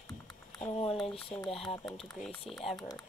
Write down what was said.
I don't want anything to happen to Greasy ever.